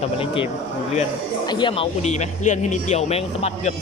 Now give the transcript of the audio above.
เรามาเล่นเกมมีเลื่อนไอ้เหี้ยเมาส์กูดีไหมเลื่อนแค่นิดเดียวแม่งสะบัดเกือบ